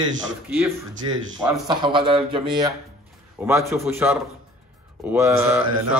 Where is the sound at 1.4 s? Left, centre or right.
Centre.